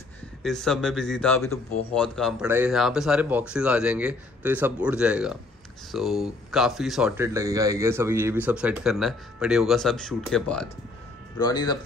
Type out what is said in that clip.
इस सब में बिजी था, अभी तो बहुत काम पड़ा है। यहाँ पे सारे बॉक्सेस आ जाएंगे तो ये सब उड़ जाएगा। सो काफ़ी सॉर्टेड लगेगा I guess. अभी ये भी सब सेट करना है, बट ये होगा सब शूट के बाद। ब्रॉनी।